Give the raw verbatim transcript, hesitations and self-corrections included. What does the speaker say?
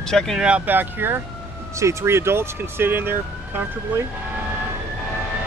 Checking it out back here, see three adults can sit in there comfortably.